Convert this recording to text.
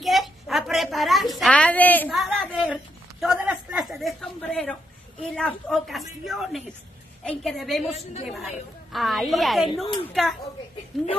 A prepararse para ver todas las clases de sombrero y las ocasiones en que debemos llevarlo. Porque Ahí, ahí. nunca,